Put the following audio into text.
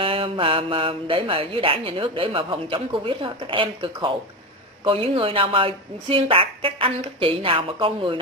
Mà để mà với đảng nhà nước để mà phòng chống Covid đó, các em cực khổ. Còn những người nào mà xuyên tạc, các anh các chị nào mà con người.